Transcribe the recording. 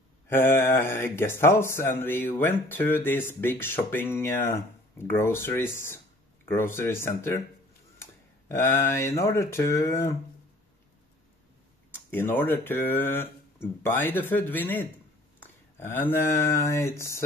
Guest house, and we went to this big shopping grocery center in order to buy the food we need. And it's